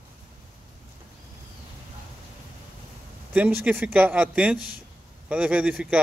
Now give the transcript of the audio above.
Temos que ficar atentos para verificar.